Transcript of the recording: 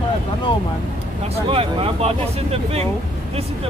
I know, man. That's right, man. But this is the thing. This is the